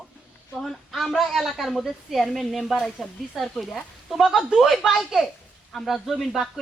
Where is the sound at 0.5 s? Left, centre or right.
Centre.